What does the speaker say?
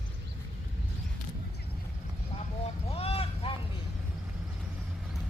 ตาบอดบ่ทางนี่